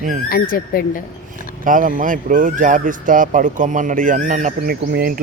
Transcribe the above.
అని చెప్పిండు. కాదమ్మా, ఇప్పుడు జాబ్ ఇస్తా పడుకోమన్నాడు ఇవన్నీ అన్నప్పుడు నీకు మీ ఇంట్లో.